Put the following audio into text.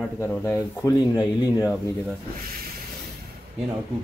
नट का रोला है, खुल ही नहीं रहा, हिल ही नहीं रहा अपनी जगह से, ये ना टूट।